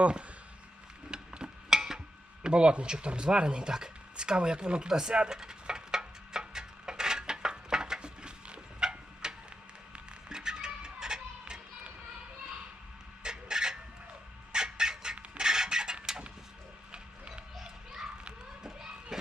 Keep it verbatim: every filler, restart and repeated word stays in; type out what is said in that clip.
Болотничок там зварений, так. Цікаво, як воно туди сяде.